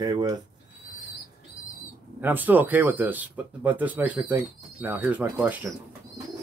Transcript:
With. And I'm still okay with this, but this makes me think, now here's my question.